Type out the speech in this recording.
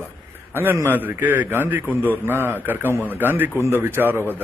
ಹಂಗನ್ ಮಾತ್ರಕ್ಕೆ ಗಾಂಧಿ ಕೊಂದವ್ರನ್ನ ಕರ್ಕೊಂಬಂದ, ಗಾಂಧಿ ಕೊಂದ ವಿಚಾರವಾದ.